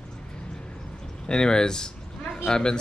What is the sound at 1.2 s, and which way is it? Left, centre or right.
Speech, centre.